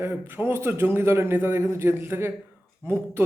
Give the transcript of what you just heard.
সমস্ত জঙ্গি দলের নেতাদের কিন্তু জেল থেকে মুক্ত।